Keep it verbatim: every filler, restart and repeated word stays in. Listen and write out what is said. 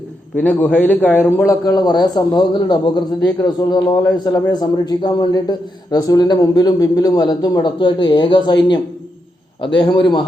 പിന്നെ ഗുഹയിൽ കയറുമ്പോഴൊക്കെയുള്ള കുറേ സംഭവങ്ങളുണ്ട്. അബൂബക്കർ സിദ്ദീഖ് റസൂൽ സല്ലല്ലാഹു അലൈഹി വസല്ലമയെ സംരക്ഷിക്കാൻ വേണ്ടിയിട്ട് റസൂലിന്റെ മുമ്പിലും പിമ്പിലും വലത്തും ഇടത്തുമായിട്ട് ഏക സൈന്യം. അദ്ദേഹം ഒരു മഹാ